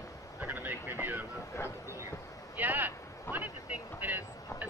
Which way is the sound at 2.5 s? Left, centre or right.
Right.